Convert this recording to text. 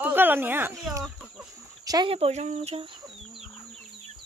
Tus koj los niam. Saib saib puas zoo tso.